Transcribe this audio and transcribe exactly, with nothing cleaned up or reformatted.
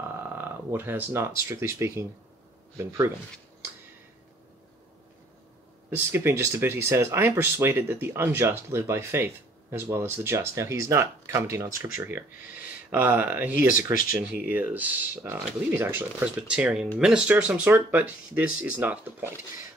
What has not, strictly speaking, been proven. This skipping just a bit, he says, I am persuaded that the unjust live by faith as well as the just. Now, he's not commenting on Scripture here. Uh, he is a Christian. He is, uh, I believe he's actually a Presbyterian minister of some sort, but this is not the point.